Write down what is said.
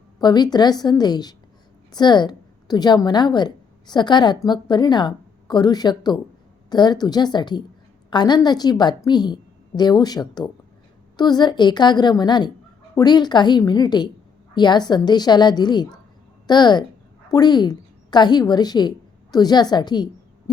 पवित्र संदेश जर तुझ्या मनावर सकारात्मक परिणाम करू शकतो, तर तुझ्यासाठी आनंदाची बातमीही देऊ शकतो. तू जर एकाग्र मनाने पुढील काही मिनिटे या संदेशाला दिलीत, तर पुढील काही वर्षे तुझ्यासाठी.